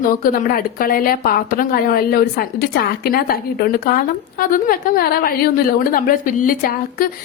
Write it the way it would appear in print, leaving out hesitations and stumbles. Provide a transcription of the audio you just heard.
നോക്ക്, നമ്മുടെ അടുക്കളയിലെ പാത്രം കാര്യങ്ങളെല്ലാം ഒരു ചാക്കിനകത്താക്കിയിട്ടുണ്ട്. കാരണം അതൊന്നും വെക്കാൻ വേറെ വഴിയൊന്നുമില്ല. അതുകൊണ്ട് നമ്മൾ വലിയ ചാക്ക്.